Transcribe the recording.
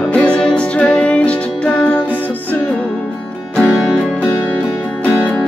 Is it strange to dance so soon?